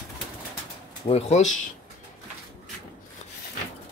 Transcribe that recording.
ويخش.